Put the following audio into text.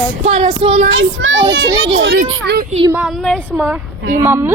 Parası olan oruçlu, imanlı Esma. İmanlı.